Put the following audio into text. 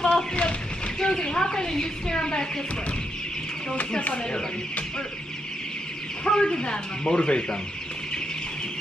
Ball field. Josie, hop in and you scare them back this way. Don't step on anybody. Or herd them. Motivate them.